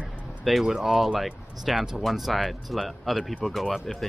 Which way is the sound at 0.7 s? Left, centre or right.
Centre.